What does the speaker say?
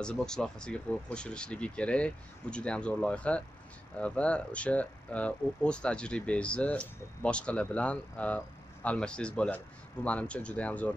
The Box loyihasiga qo'shilishligi kerak. Bu juda ham zo'r loyiha va o'sha o'z tajribangizni boshqalar bilan almashsangiz bo'ladi. Bu menimcha juda ham zo'r.